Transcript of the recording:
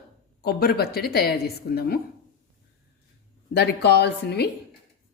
కొబ్బరి పచ్చడి తయారు చేసుకుందాము. దానికి కావాల్సినవి.